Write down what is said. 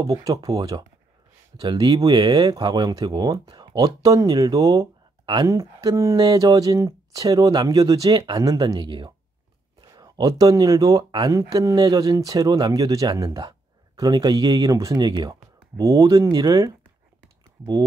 목적 보어죠. 자, leave의 과거 형태고 어떤 일도 안 끝내져진 채로 남겨두지 않는다는 얘기예요. 어떤 일도 안 끝내져진 채로 남겨두지 않는다. 그러니까 이게 얘기는 무슨 얘기예요? 모든 일을.